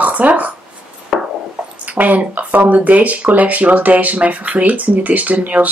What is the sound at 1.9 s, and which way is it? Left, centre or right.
Speech, right.